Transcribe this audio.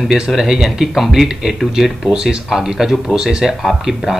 Base पर है, यानी कि complete A to Z process, आगे का जो प्रोसेस है आपकी ब्रांच।